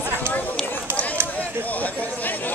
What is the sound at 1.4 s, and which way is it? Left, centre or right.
Chatter, left.